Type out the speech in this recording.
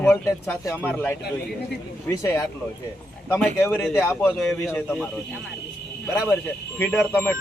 Voltage સાથે અમારે light જોઈએ છે. વિષય આટલો છે. તમે કેવી રીતે આપો છો એ વિષય તમારો છે, બરાબર છે? ફીડર તમે.